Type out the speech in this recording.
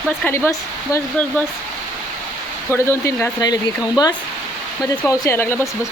बस खाली, बस बस बस बस. थोडे दोन तीन घास राहिले, घे खाऊन बस. मध्येच पाऊस यायला लागला. बस बस.